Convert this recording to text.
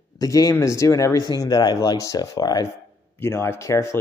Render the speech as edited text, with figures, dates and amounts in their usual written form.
The game is doing everything that I've liked so far. I've carefully